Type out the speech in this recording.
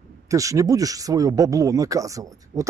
Ты ж не будешь свое бабло наказывать. Вот.